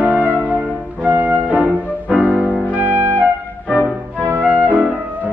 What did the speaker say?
(no speech)